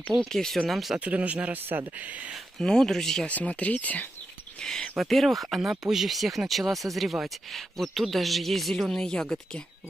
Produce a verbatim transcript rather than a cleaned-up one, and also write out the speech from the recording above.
Полке, и все, нам отсюда нужна рассада. Но, друзья, смотрите. Во-первых, она позже всех начала созревать. Вот тут даже есть зеленые ягодки.